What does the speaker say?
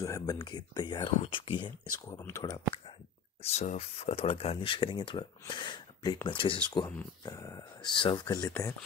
जो है बन के तैयार हो चुकी है। इसको अब हम थोड़ा सर्व, थोड़ा गार्निश करेंगे, थोड़ा प्लेट में अच्छे से इसको हम सर्व कर लेते हैं।